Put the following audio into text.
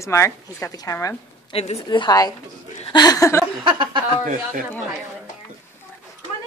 Mark. He's got the camera. Hi. Oh, are we all gonna pile in here?